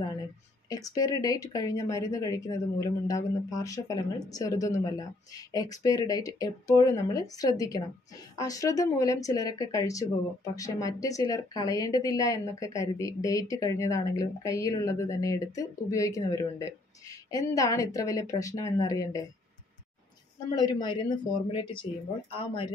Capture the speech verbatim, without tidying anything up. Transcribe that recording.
Expiry date കഴിഞ്ഞ മരുന്ന് കഴിക്കുന്നത് മൂലമുണ്ടാകുന്ന പാർശ്വഫലങ്ങൾ ചെറുതൊന്നുമല്ല. എക്സ്പയറി ഡേറ്റ് എപ്പോഴും നമ്മൾ ശ്രദ്ധിക്കണം. അശ്രദ്ധ മൂലം ചിലരൊക്കെ കഴിച്ചു പോകും. പക്ഷേ മറ്റ് ചിലർ കളയേണ്ടതില്ല എന്നൊക്കെ കരുതി ഡേറ്റ് കഴിഞ്ഞതാണെങ്കിലും കയ്യിലുള്ളത് തന്നെ എടുത്ത് ഉപയോഗിക്കുന്നവരുണ്ട്. എന്താണ് ഇത്ര വലിയ പ്രശ്നം എന്നറിയണ്ടേ? നമ്മളൊരു മരുന്ന് ഫോർമുലേറ്റ് ചെയ്യുമ്പോൾ ആ മരുന്ന്.